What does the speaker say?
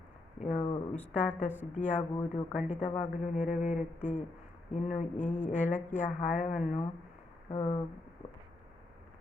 ಇಷ್ಟಾರ್ಥ ಸಿದ್ಧಿಯಾಗುವುದು ಖಂಡಿತವಾಗಲೂ ನೆರವೇರುತ್ತೆ. ಇನ್ನು ಈ ಏಲಕ್ಕಿಯ ಹಾರವನ್ನು.